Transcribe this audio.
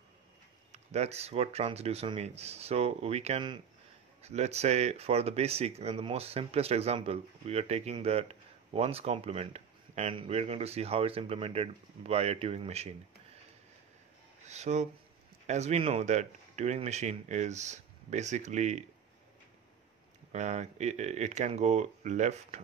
That's what transducer means. So we can, let's say for the basic and the most simplest example, we are taking that one's complement and we're going to see how it's implemented by a Turing machine. So as we know that Turing machine is basically it can go left.